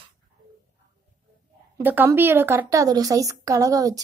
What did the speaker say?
இந்த கம்பியோட கரெக்டாக அதோட சைஸ்க்கு அழகாக வச்சு.